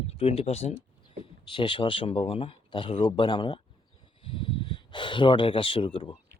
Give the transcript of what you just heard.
20% শেষ হওয়ার সম্ভাবনা। তারপর রোববার আমরা রডের কাজ শুরু করব।